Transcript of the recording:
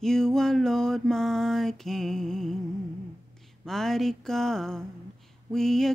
You are Lord, my King. Mighty God, we.